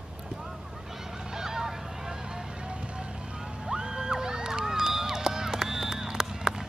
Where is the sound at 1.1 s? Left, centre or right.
Centre.